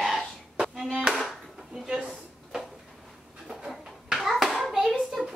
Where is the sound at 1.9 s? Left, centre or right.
Centre.